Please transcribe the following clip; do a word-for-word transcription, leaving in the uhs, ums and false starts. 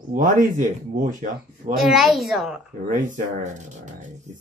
What is it? 무엇이야? What is it? Eraser. Eraser. Right.